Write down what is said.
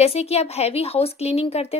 जैसे कि आप heavy house cleaning करते हैं।